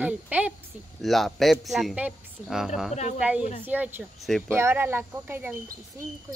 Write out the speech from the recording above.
El Pepsi. La Pepsi. La Pepsi. Ajá. Está a 18. Sí, pues. Y ahora la Coca es de 25.